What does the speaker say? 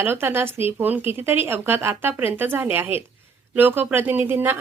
चालवताना स्लिप होऊन कितीतरी अपघात आतापर्यंत झाले आहेत. लोकप्रतिनिधींना.